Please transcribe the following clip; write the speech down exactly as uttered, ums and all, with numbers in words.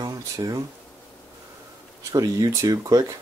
Go to, let's go to YouTube quick.